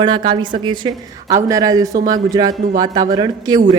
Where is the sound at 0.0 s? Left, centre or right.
Centre.